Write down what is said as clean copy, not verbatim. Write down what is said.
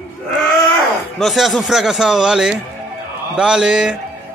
No seas un fracasado, dale. Dale.